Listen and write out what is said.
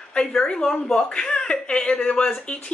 A very long book. It was 18